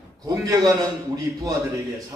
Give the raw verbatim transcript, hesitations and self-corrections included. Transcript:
공격하는 우리 부하들에게.